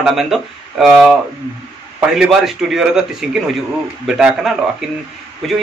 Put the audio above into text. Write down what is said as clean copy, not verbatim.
Mendo pahli bar studio redo tising kin huju beta kana, ando akin huju.